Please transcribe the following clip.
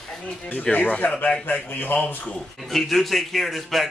You get These are the kind of backpacks when you homeschool. He do take care of this backpack.